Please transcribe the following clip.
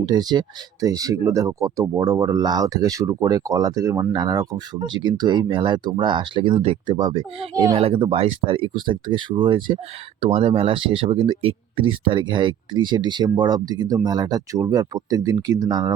উঠেছে। তো সেগুলো দেখো কত বড় বড় লাউ থেকে শুরু করে কলা থেকে মানে নানা রকম সবজি কিন্তু এই মেলায় তোমরা আসলে কিন্তু দেখতে পাবে। এই মেলা কিন্তু 22 তারিখ 21 তারিখ থেকে শুরু হয়েছে। তোমাদের মেলা শেষ হবে কিন্তু 31 তারিখ। হ্যাঁ, 31শে ডিসেম্বর অবধি কিন্তু মেলাটা চলবে। আর প্রত্যেক দিন কিন্তু নানা।